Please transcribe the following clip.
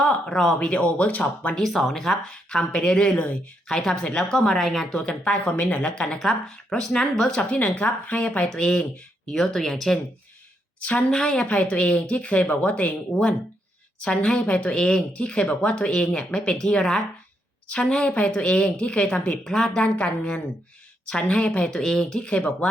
รอวิดีโอเวิร์กช็อปวันที่ 2 นะครับทำไปเรื่อยๆเลย ใครทำเสร็จแล้วก็มารายงานตัวกันใต้คอมเมนต์หน่อยแล้วกันนะครับ เพราะฉะนั้นเวิร์กช็อปที่ 1 ครับ ให้อภัยตัวเอง ยกตัวอย่างเช่น ฉันให้อภัยตัวเองที่เคยบอกว่าตัวเองอ้วน ฉันให้อภัยตัวเองที่เคยบอกว่าตัวเองเนี่ยไม่เป็นที่รัก ฉันให้อภัยตัวเองที่เคยทำผิดพลาดด้านการเงิน ฉันให้อภัยตัวเองที่เคยบอกว่า